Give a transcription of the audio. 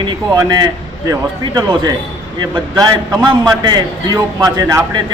ક્લિનિકો અને જે હોસ્પિટલો છે એ બધાએ તમામ માટે ફ્રી ઓફમાં છે અને આપણે.